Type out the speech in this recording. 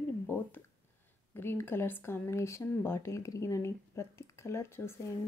Both green colours combination, bottle green అని ప్రతి colour చూసేయండి.